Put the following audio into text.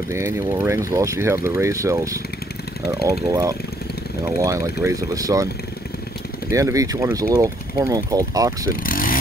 The annual rings, but also you have the ray cells that all go out in a line like rays of a sun. At the end of each one is a little hormone called auxin.